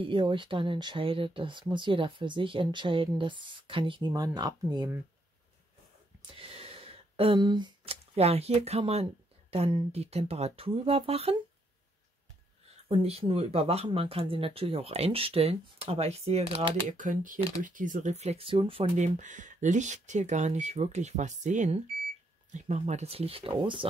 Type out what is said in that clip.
Ihr euch dann entscheidet, das muss jeder für sich entscheiden, das kann ich niemandem abnehmen. Ja, hier kann man dann die Temperatur überwachen. Und nicht nur überwachen, man kann sie natürlich auch einstellen. Aber ich sehe gerade, ihr könnt hier durch diese Reflexion von dem Licht hier gar nicht wirklich was sehen. Ich mache mal das Licht aus.